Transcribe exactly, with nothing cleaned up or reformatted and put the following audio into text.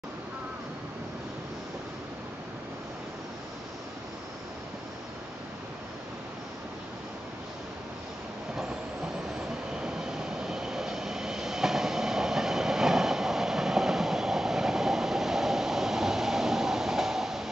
(no speech)